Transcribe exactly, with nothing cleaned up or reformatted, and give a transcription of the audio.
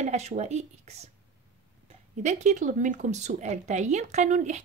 العشوائي X. إذا كي يطلب منكم السؤال تعيين قانون.